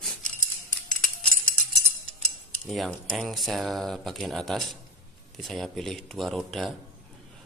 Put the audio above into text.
Ini yang engsel bagian atas, jadi saya pilih dua roda.